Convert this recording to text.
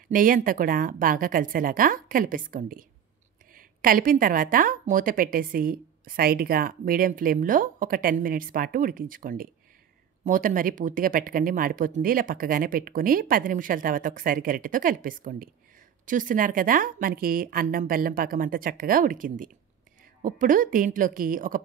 నెయ్యి అంతా కూడా బాగా కలిసేలాగా కలిపేసుకోండి. కలిపిన తర్వాత మూత పెట్టేసి సైడ్గా మీడియం ఫ్లేమ్లో ఒక 10 మినిట్స్ పాటు ఉడికించుకోండి. మూతను మరీ పూర్తిగా పెట్టకండి, మాడిపోతుంది. ఇలా పక్కగానే పెట్టుకుని 10 నిమిషాల తర్వాత ఒకసారి గరిటెతో కలిపేసుకోండి. చూస్తున్నారు కదా, మనకి అన్నం బెల్లం పాకం అంతా చక్కగా ఉడికింది. ఇప్పుడు దీంట్లోకి ఒక